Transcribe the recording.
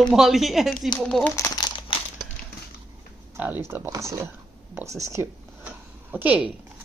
Molly and Zimomo. I'll leave the box here. Box is cute. Okay.